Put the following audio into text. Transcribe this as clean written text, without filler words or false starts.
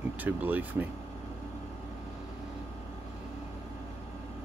To believe me.